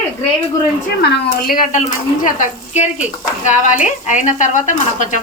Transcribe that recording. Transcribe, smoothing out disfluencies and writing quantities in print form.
Gravy గురించి మనం ఉల్లిగడ్డలు మంచిగా దగ్గరికి కావాలి. అయిన తర్వాత మనం కొంచెం.